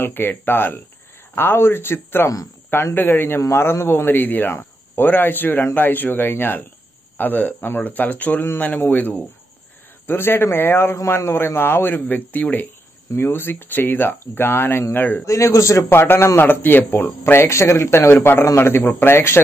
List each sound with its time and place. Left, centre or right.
0.0 s speech: left
15.2 s a man's voice: left
15.9 s a man's voice: left